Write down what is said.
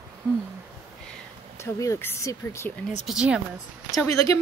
Toby looks super cute in his pajamas. Toby, look at